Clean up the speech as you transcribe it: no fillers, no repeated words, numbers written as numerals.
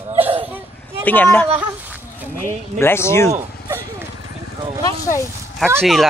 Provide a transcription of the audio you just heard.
Tiếng Anh đó. Bless you. Haxi là.